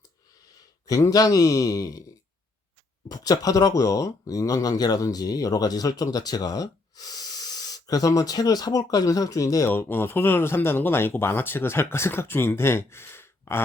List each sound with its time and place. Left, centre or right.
1.1 s speech: left
3.1 s speech: left
9.6 s speech: left